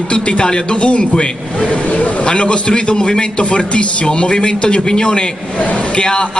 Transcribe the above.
In tutta Italia, dovunque, hanno costruito un movimento fortissimo, un movimento di opinione che ha